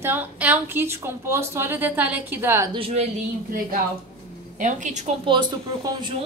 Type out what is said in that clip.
Então, é um kit composto, olha o detalhe aqui do joelhinho, que legal. É um kit composto por conjunto.